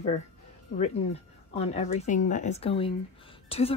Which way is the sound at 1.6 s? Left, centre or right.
Left.